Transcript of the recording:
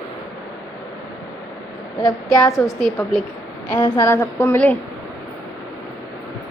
मतलब क्या सोचती है पब्लिक, ऐसा साला सबको मिले।